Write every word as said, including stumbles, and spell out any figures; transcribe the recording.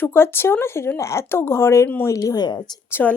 শুকাচ্ছেও না, সেজন্য এত ঘরের ময়লি হয়ে আছে। চল।